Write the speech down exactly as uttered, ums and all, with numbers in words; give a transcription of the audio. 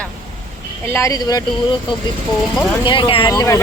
എല്ലാവരും ഇതുപോലെ ടൂറൊക്കെ പോകുമ്പോൾ ഇങ്ങനെ ക്യാനിൽ വെള്ളം.